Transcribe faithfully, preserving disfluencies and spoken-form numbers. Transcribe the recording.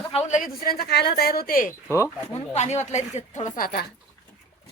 खाऊन लगेच दुसऱ्यांचा खायला तयार होते. हो. म्हणून पाणी वाटलंय तिच्यात थोडस आता.